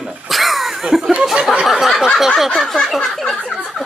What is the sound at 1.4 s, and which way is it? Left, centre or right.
Speech, centre.